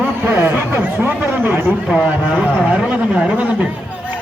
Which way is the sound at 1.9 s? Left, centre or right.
Centre.